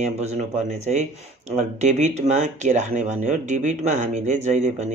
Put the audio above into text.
यहाँ बुझ्नुपर्ने चाहिँ डेबिटमा के राख्ने भन्ने हो। डेबिटमा हामीले जहिले पनि।